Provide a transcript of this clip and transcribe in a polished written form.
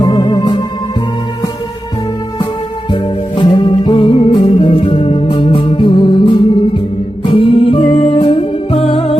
행복을 피는.